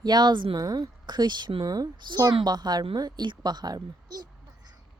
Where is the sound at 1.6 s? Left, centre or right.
Right.